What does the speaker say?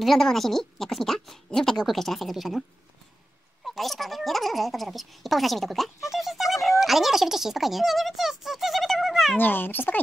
Wylądował na ziemi, jak kosmita. Zrób taką kulkę jeszcze raz, jak zrobisz ładną. No jeszcze porządnie. Nie, dobrze, dobrze, dobrze robisz. I połóż na ziemi tą kulkę. Ale to już jest cały brud. Ale nie, to się wyczyści, spokojnie. Nie, nie wyczyści. Chcę, żeby to było Nie, no spokojnie.